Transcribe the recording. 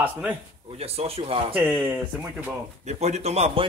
Né? Hoje é só churrasco. É, isso é muito bom. Depois de tomar banho.